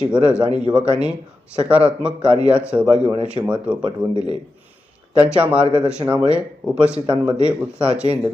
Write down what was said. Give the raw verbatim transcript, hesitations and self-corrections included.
गरज आणि युवकांनी सकारात्मक कार्यात सहभागी होण्याचे महत्त्व पटवून दिले. त्यांच्या मार्गदर्शनामुळे उपस्थितांमध्ये उत्साहाचे नवीन.